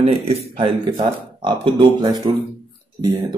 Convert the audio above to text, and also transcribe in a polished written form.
मैंने इस फाइल के साथ आपको दो फ्लैश टूल दिए हैं। तो।